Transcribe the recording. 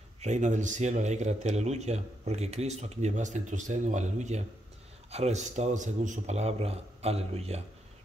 Reina del cielo, alégrate, aleluya, porque Cristo a quien llevaste en tu seno, aleluya, ha resucitado según su palabra, aleluya.